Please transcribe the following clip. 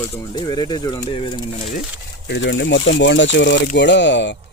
అండి. వెరైటీ చూడండి ఏ విధంగా ఉందనేది. ఇక్కడ చూడండి, మొత్తం బోండా చివరి వరకు కూడా.